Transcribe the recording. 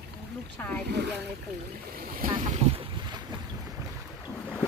ลูกชายตัวเดียวในฝูงของปลากระป๋อง